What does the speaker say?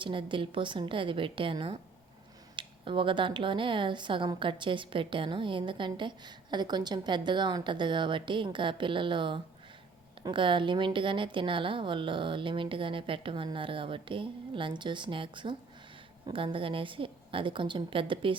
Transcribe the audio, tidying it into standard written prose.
చిన్న దిల్పూస్ ఉంటే అది పెట్టాను. ఒక దాంట్లోనే సగం కట్ చేసి పెట్టాను, ఎందుకంటే అది కొంచెం పెద్దగా ఉంటుంది కాబట్టి ఇంకా పిల్లలు ఇంకా లిమిట్గానే తినాలా, వాళ్ళు లిమిట్గానే పెట్టమన్నారు కాబట్టి లంచ్ స్నాక్స్ ఇంకా అందుకనేసి అది కొంచెం పెద్ద పీస్.